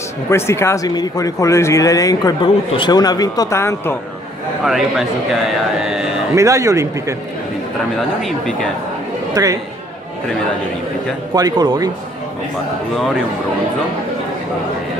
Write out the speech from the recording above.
In questi casi mi dicono i colleghi, l'elenco è brutto, se uno ha vinto tanto. Ora io penso che medaglie olimpiche. Ho vinto 3 medaglie olimpiche. 3? 3 medaglie olimpiche. Quali colori? Ho fatto 2 ori e un bronzo.